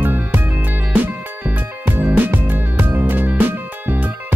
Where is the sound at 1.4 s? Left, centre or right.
Right.